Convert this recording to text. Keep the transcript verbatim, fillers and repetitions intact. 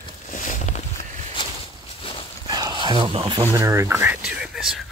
I don't know if I'm gonna regret doing this.